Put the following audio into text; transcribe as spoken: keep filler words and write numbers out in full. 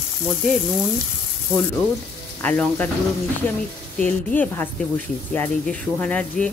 মধ্যে নুন, হলুদ আর লঙ্কার গুঁড়ো মিশিয়ে আমি তেল দিয়ে ভাজতে বসিয়েছি। আর এই যে সোহানার যে।